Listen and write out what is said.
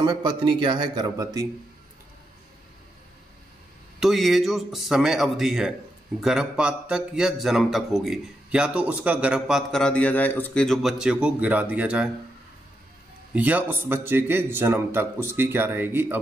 समय पत्नी क्या है, गर्भवती। तो ये जो समय अवधि है गर्भपात तक या जन्म तक होगी। या तो उसका गर्भपात करा दिया जाए, उसके जो बच्चे को गिरा दिया जाए, या उस बच्चे के जन्म तक उसकी क्या रहेगी,